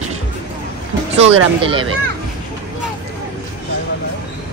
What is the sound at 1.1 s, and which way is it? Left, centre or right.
Speech, centre.